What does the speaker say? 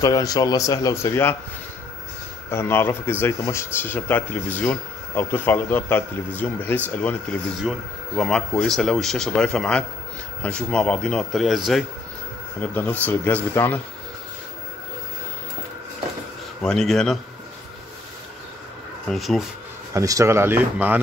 طريقه ان شاء الله سهلة وسريعة، هنعرفك إزاي تمشط الشاشة بتاع التلفزيون أو ترفع الإضاءة بتاع التلفزيون بحيث ألوان التلفزيون تبقى معاك كويسة لو الشاشة ضعيفة معاك. هنشوف مع بعضينا الطريقة إزاي. هنبدا نفصل الجهاز بتاعنا وهنيجي هنا هنشوف هنشتغل عليه معانا.